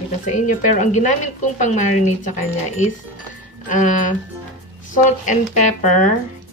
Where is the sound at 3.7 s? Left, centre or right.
Left.